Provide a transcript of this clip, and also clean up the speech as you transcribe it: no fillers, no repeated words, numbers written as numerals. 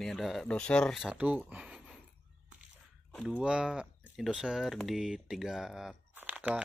Ini ada doser 1, 2, ini doser di 3K.